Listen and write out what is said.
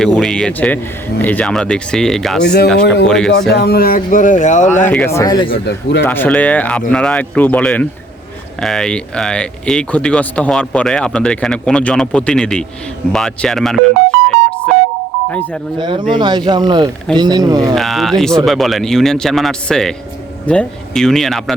উড়িয়ে গেছে। এই যে আমরা দেখছি এই গাছটা পড়ে গেছে। ঠিক আছে, তা আসলে আপনারা একটু বলেন, এই ক্ষতিগ্রস্ত হওয়ার পরে আপনাদের এখানে কোনো জনপ্রতিনিধি বা চেয়ারম্যান মেম্বার সাহেব আসছে? ইউসুফ ভাই বলেন, ইউনিয়ন চেয়ারম্যান আসছে? ইউনিয়ন আপনাদের।